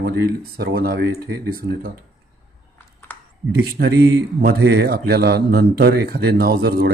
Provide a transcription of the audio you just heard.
मधील सर्व नावे येथे दिसून येतात. डिक्शनरीमध्ये आपल्याला नंतर एखादे नाव जर जोडायचे.